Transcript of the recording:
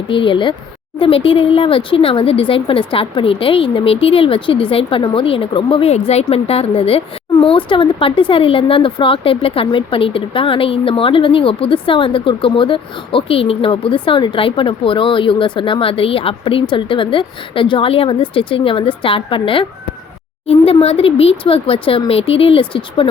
Material. இந்த மெட்டீரியலாக வச்சு நான் வந்து டிசைன் பண்ண ஸ்டார்ட் பண்ணிட்டேன். இந்த மெட்டீரியல் வச்சு டிசைன் பண்ணும்போது எனக்கு ரொம்பவே எக்ஸைட்மெண்ட்டாக இருந்தது. மோஸ்ட்டாக வந்து பட்டு சாரீலேருந்து அந்த ஃப்ராக் டைப்பில் கன்வெர்ட் பண்ணிகிட்டு இருப்பேன். ஆனால் இந்த மாடல் வந்து இவங்க புதுசாக வந்து கொடுக்கும்போது, ஓகே, இன்றைக்கி நம்ம புதுசாக ஒன்று ட்ரை பண்ண போகிறோம் இவங்க சொன்ன மாதிரி அப்படின்னு சொல்லிட்டு வந்து நான் ஜாலியாக வந்து ஸ்டிச்சிங்கை வந்து ஸ்டார்ட் பண்ணேன். இந்த மாதிரி பீச் ஒர்க் வச்ச மெட்டீரியலில் ஸ்டிச் பண்ணும்.